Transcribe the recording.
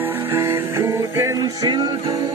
Tuten hril.